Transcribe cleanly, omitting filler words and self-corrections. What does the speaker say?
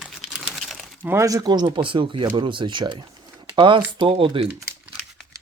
Майже кожну посилку я беру цей чай. А101.